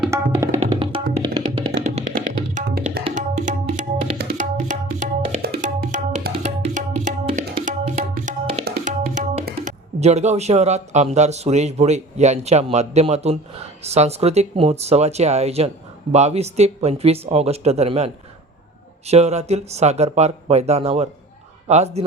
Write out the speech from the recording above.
जळगाव शहरात आमदार सुरेश भोळे यांच्या माध्यमातून सांस्कृतिक महोत्सवाचे आयोजन 22 ते 25 ऑगस्ट दरम्यान शहरातील सागर पार्क मैदानावर आज.